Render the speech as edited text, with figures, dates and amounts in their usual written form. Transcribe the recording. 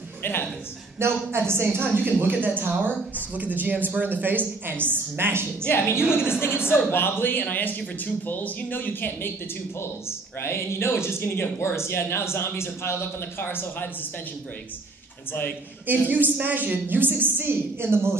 It happens. Now, at the same time, you can look at that tower, look at the GM square in the face, and smash it. Yeah, I mean, you look at this thing, it's so wobbly, and I ask you for two pulls, you know you can't make the two pulls, right? And you know it's just going to get worse. Yeah, now zombies are piled up on the car so high the suspension breaks. It's like... If you smash it, you succeed in the most